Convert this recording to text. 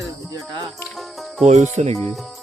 কই উঠছে নাকি?